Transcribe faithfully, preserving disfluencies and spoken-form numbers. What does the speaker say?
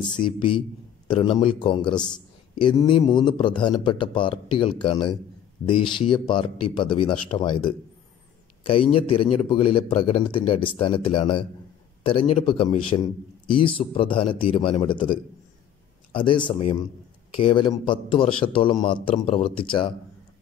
C P, Trinamool Congress എന്നീ മൂന്ന് പ്രധാനപ്പെട്ട പാർട്ടികൾക്കാണ് ദേശീയ പാർട്ടി പദവി നഷ്ടമായത്. കഴിഞ്ഞ തിരഞ്ഞെടുപ്പുകളിലെ പ്രകടനത്തിന്റെ അടിസ്ഥാനത്തിലാണ് തെരഞ്ഞെടുപ്പ് കമ്മീഷൻ ഈ സുപ്രധാന തീരുമാനമെടുത്തത്. അതേസമയം കേവലം പത്ത് വർഷത്തോളം മാത്രം പ്രവർത്തിച്ച.